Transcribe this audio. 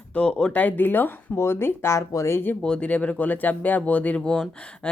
তো ওটাই দিল বৌদি। তারপরে এই যে বৌদির এবারে কোলে চাপবে, আর বৌদির বোন।